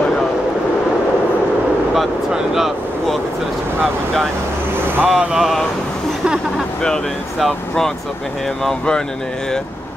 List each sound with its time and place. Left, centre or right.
2.0 s vehicle: centre
5.0 s speech: centre
5.3 s speech: centre
7.3 s speech: centre